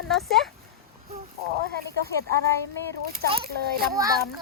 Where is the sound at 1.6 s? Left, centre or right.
Right.